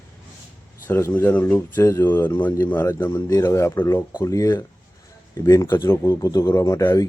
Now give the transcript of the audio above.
સરસ મજાનું લુક છે. જો હનુમાનજી મહારાજના મંદિર. હવે આપણે લોક ખોલીએ. એ બેન કચરો પોતો કરવા માટે આવી.